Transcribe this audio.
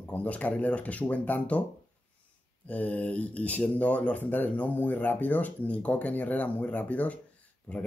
Con dos carrileros que suben tanto y siendo los centrales no muy rápidos, ni Koke ni Herrera muy rápidos, pues.